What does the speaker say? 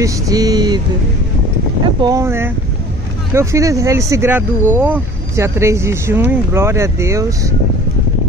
Vestido. É bom, né? Meu filho, ele se graduou dia 3 de junho, glória a Deus.